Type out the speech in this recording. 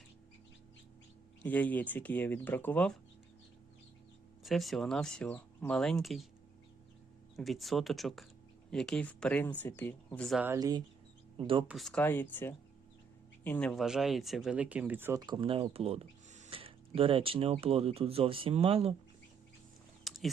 Яєць, які я відбракував, це всього-навсього маленький відсоточок, який, в принципі, взагалі допускається і не вважається великим відсотком неоплоду. До речі, неоплоду тут зовсім мало. І